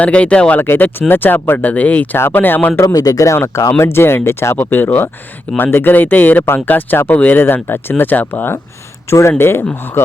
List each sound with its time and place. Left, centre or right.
0.0 s speech: centre
0.6 s speech: left
2.1 s speech: left
2.8 s speech: left
3.3 s speech: left
9.0 s speech: left